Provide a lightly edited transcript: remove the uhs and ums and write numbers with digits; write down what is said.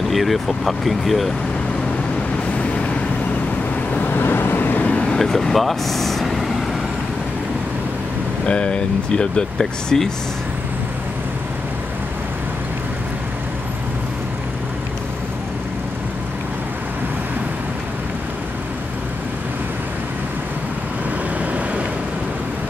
Area for parking here. There's a bus, and you have the taxis.